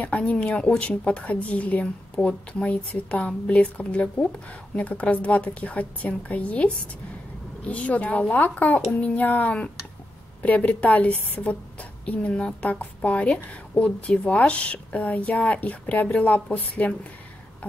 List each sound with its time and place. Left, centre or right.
0.0 s a woman's voice: left